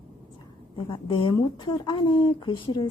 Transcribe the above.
자, 내가 네모틀 안에 글씨를